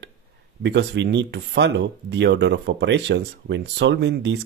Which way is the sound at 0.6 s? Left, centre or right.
Right.